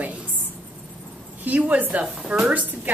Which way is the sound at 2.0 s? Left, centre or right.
Centre.